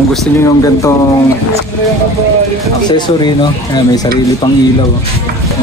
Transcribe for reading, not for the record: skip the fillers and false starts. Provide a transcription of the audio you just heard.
Kung gusto nyo yung gantong accessory, no? Ayan, may sarili pang ilaw.